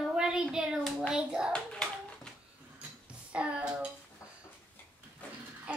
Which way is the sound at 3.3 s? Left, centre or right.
Centre.